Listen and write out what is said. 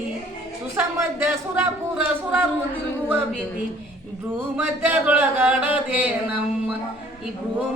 ಸುಸಮಧ್ಯ ಸುರಪುರ ಸುರರು ತಿರುಗುವ ಬೀದಿ, ಭ್ರೂಮಧ್ಯದೊಳಗಡದೆ ನಮ್ಮ ಈ ಭ್ರೂ.